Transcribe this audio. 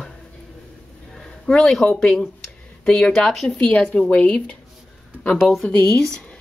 Really hoping that your adoption fee has been waived on both of these.